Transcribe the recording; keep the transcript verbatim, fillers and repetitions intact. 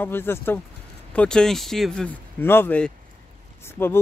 Został po części nowy z.